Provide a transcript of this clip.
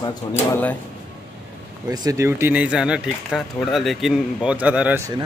5 होने वाला है। वैसे ड्यूटी नहीं जाना ठीक था थोड़ा, लेकिन बहुत ज़्यादा रश है ना।